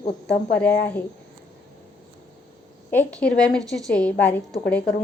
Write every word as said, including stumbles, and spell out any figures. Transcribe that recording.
उत्तम पर्याय आहे. एक हिरव्या मिरचीचे बारीक तुकडे करून.